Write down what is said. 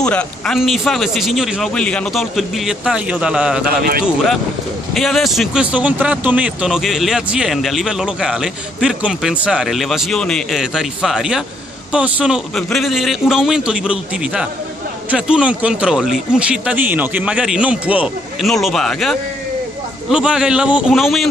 Anni fa questi signori sono quelli che hanno tolto il bigliettaio dalla vettura e adesso in questo contratto mettono che le aziende a livello locale, per compensare l'evasione tariffaria, possono prevedere un aumento di produttività. Cioè tu non controlli un cittadino che magari non può e non lo paga, lo paga un aumento.